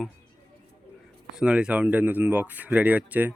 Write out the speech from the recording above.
সোনালি সাউন্ডের নতুন box ready হচ্ছে।